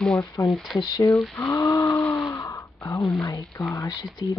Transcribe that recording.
More fun tissue. Oh my gosh, it's even